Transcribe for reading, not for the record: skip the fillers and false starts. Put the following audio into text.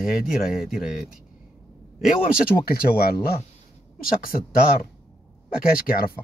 هادي راه هادي راه هادي. ايوا مشى توكل تا هو على الله، مشى قصد الدار ما كانش كيعرفها.